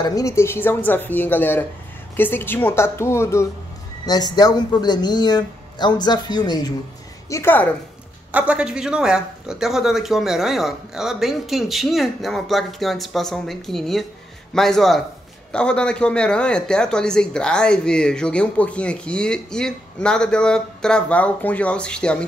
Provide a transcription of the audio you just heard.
Mini ITX é um desafio, hein, galera? Porque você tem que desmontar tudo, né? Se der algum probleminha, é um desafio mesmo. E, cara, a placa de vídeo não é. Tô até rodando aqui o Homem-Aranha, ó. Ela é bem quentinha, né? Uma placa que tem uma dissipação bem pequenininha. Mas, ó, tá rodando aqui o Homem-Aranha, até atualizei driver, joguei um pouquinho aqui e nada dela travar ou congelar o sistema.